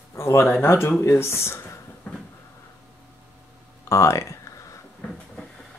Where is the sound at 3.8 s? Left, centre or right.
Left.